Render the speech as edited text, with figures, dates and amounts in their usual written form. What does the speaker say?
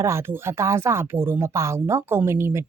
တာတို့အသားစပိုတို့မပါဘူးနော်။ကုမ္ပဏီမ